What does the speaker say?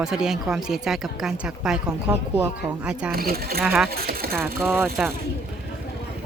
แสดงความเสียใจกับการจากไปของครอบครัวของอาจารย์เด็ดนะคะค่ะก็จะ